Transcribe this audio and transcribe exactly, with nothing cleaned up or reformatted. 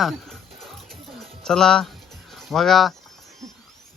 चला बघा.